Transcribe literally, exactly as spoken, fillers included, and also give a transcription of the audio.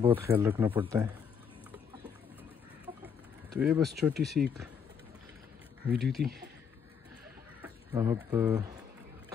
बहुत ख्याल रखना पड़ता है। तो ये बस छोटी सी एक वीडियो थी। आप।